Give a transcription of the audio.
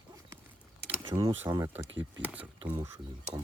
Чому саме такий підсак? Тому що він